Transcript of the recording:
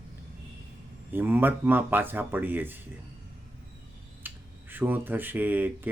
હિંમતમાં પાછા પડીએ છીએ. શું થશે?